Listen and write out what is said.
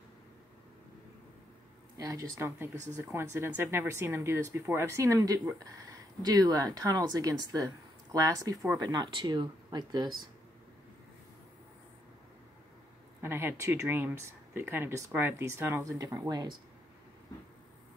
Yeah, I just don't think this is a coincidence. I've never seen them do this before. I've seen them do tunnels against the glass before, but not two like this. And I had two dreams that kind of described these tunnels in different ways.